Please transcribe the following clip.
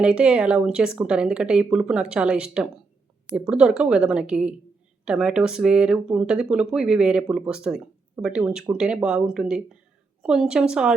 నేనైతే అలా ఉంచేసుకుంటాను, ఎందుకంటే ఈ పులుపు నాకు చాలా ఇష్టం. ఎప్పుడు దొరకవు కదా మనకి. టమాటోస్ వేరు ఉంటుంది పులుపు, ఇవి వేరే పులుపు వస్తుంది. కాబట్టి ఉంచుకుంటేనే బాగుంటుంది. కొంచెం సాల్ట్.